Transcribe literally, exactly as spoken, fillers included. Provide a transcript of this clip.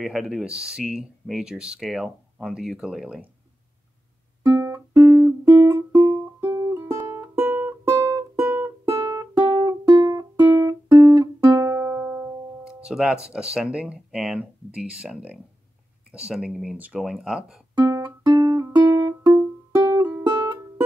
You how to do a C major scale on the ukulele. So that's ascending and descending. Ascending means going up.